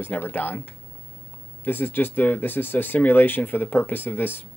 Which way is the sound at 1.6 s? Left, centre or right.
Left.